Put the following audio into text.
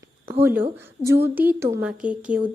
হলো, যদি তোমাকে কেউ।